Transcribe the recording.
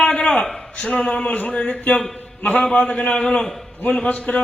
કૃષ્ણ નામ સ્મરે નિત્યમ મહાપાતકનાશન ભુવન ભાસ્કર.